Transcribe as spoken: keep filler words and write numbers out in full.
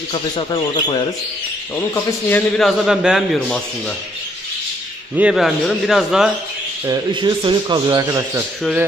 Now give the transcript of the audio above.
Bir kafese atar orada koyarız. Onun kafesinin yerini biraz da ben beğenmiyorum aslında. Niye beğenmiyorum? Biraz daha e, ışığı sönük kalıyor arkadaşlar. Şöyle.